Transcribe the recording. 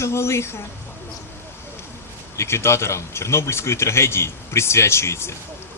Лиха. Ліквідаторам Чорнобильської трагедії присвячується.